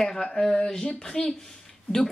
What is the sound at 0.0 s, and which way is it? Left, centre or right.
A woman's voice, centre.